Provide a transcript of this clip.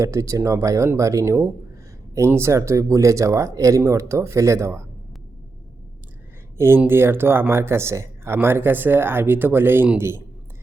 অর্থ হচ্ছে নবায়ন বা রিনিউ, ইনসা অর্থ ভুলে যাওয়া, এরমি অর্থ ফেলে দেওয়া। ইন্দি অর্থ আমার কাছে, আমার কাছে আরবিতে বলে ইন্দি।